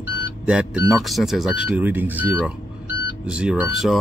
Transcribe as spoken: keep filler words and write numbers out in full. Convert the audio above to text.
that the NOx sensor is actually reading zero, zero. So.